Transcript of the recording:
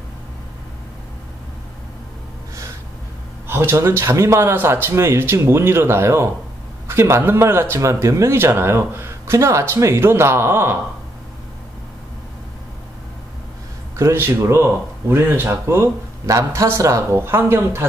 저는 잠이 많아서 아침에 일찍 못 일어나요. 그게 맞는 말 같지만 변명이잖아요. 그냥 아침에 일어나. 그런 식으로 우리는 자꾸 남 탓을 하고 환경 탓.